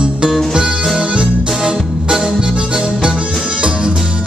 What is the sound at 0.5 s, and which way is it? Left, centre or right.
Music, right.